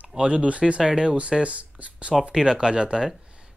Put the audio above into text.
और जो दूसरी साइड है उसे सॉफ्ट ही रखा जाता है।